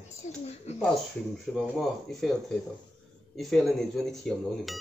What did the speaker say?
I pass hrim hrim ang maw? I fail thei lo. I fail a nih chuan i thiam lo ni mai.